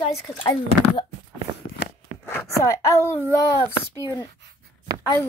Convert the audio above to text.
Guys, because I love Spear. I